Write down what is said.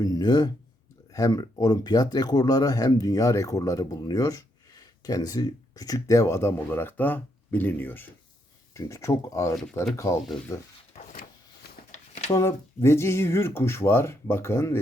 Ünlü. Hem olimpiyat rekorları hem dünya rekorları bulunuyor. Kendisi küçük dev adam olarak da biliniyor. Çünkü çok ağırlıkları kaldırdı. Sonra Vecihi Hürkuş var. Bakın.